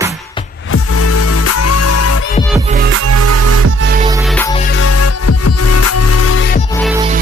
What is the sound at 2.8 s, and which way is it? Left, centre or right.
Music, right.